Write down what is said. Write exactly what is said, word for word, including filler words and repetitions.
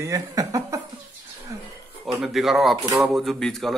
नहीं है। और मैं दिखा रहा हूँ आपको थोड़ा बहुत जो बीच का।